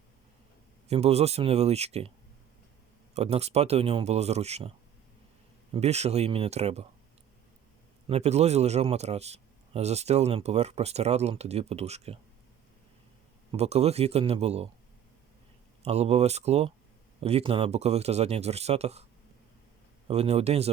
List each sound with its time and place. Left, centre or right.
0.9 s a man's voice: right
3.2 s a man's voice: right
5.7 s a man's voice: right
8.0 s a man's voice: right
13.5 s a man's voice: right
15.8 s a man's voice: right
20.1 s a man's voice: right